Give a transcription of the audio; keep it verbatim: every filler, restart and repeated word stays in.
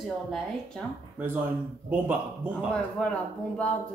Plusieurs likes. Hein. Mais ils ont une bombarde, bombarde. Ah ouais, voilà, bombarde.